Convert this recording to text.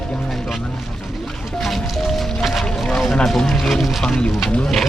ยังไงตอนนั้นนะครับ ขนาดผมยืนฟังอยู่ผมรู้สึก